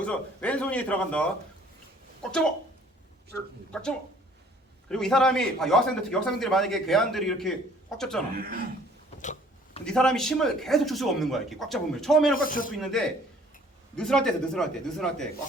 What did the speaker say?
여기서 왼손이 들어간다. 꽉 잡아. 꽉 잡아. 그리고 이 사람이 여학생들, 특히 여학생들이 만약에 괴한들이 이렇게 꽉 잡잖아. 근데 이 사람이 힘을 계속 줄 수가 없는 거야. 이렇게 꽉 잡으면 처음에는 꽉 줄 수 있는데 느슨할 때에서 느슨할 때 꽉.